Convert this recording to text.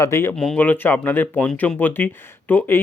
সাথেই মঙ্গল হচ্ছে আপনাদের পঞ্চমপতি। তো এই